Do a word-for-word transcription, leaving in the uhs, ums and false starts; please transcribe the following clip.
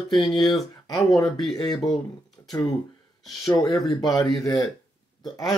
Thing is, I want to be able to show everybody that I